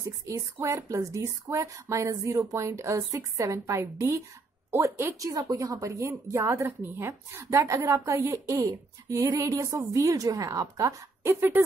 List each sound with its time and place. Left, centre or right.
0.0 s a woman's voice: right
5.2 s a woman's voice: right